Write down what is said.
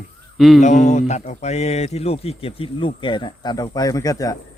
เราตัดออกไปที่ลูกที่เก็บที่ลูกแก่เนี่ยตัดออกไปมันก็จะ